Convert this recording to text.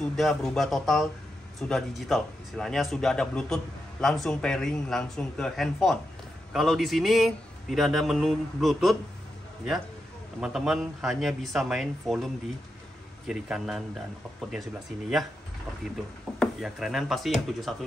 Sudah berubah total, sudah digital. Istilahnya sudah ada Bluetooth, langsung pairing langsung ke handphone. Kalau di sini tidak ada menu Bluetooth ya, teman-teman hanya bisa main volume di kiri kanan dan outputnya sebelah sini ya, seperti itu. Ya, kerenan pasti yang 71.